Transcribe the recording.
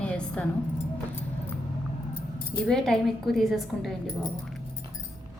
చేస్తాను. ఇవే టైం ఎక్కువ తీసేసుకుంటాయండి బాబు.